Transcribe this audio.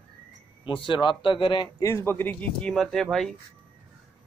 मुझसे राब्ता करें। इस बकरी की कीमत है भाई।